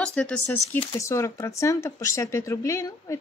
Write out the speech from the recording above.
Это со скидкой 40% по 65 рублей. Ну,